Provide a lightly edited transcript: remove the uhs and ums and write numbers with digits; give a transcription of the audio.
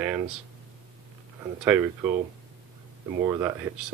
Ends, and the tighter we pull, the more that hitch.